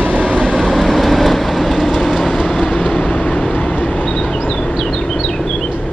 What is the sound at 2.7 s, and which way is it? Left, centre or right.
Vehicle, left.